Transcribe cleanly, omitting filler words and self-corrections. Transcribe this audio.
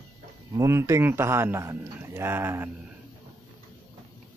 Munting tahanan. Yan.